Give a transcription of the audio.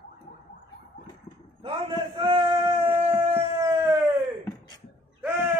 सामने से।